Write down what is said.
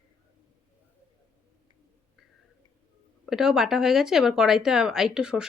ওটাও বাটা হয়ে গেছে। এবার কড়াইতে একটু সর্ষে।